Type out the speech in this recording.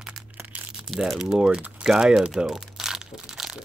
That Lord Gaia, though.